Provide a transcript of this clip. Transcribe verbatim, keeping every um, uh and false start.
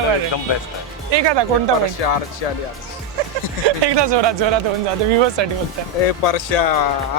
एकदम बेस्ट आहे. एखादा कोणता पण. परश्या आरची आली आज. एकदा जोरात जोरात होऊन जातो व्ह्युअर्ससाठी फक्त. ए परश्या.